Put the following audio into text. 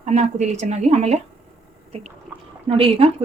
ಅನ್ನ ಕುದೀಲಿ ಚೆನ್ನಾಗಿ, ಆಮೇಲೆ ನೋಡಿ ಈಗ.